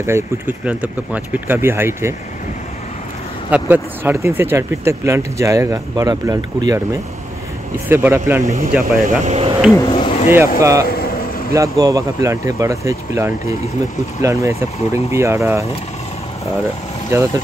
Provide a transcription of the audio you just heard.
कुछ कुछ प्लांट तो आपका 5 फीट का भी हाइट है। आपका 3.5 से 4 फीट तक प्लांट जाएगा, बड़ा प्लांट कुरियर में, इससे बड़ा प्लांट नहीं जा पाएगा। ये आपका ब्लैक गुआवा का प्लांट है, बड़ा साइज प्लांट है। इसमें कुछ प्लांट में ऐसा फ्लोरिंग भी आ रहा है और ज़्यादातर।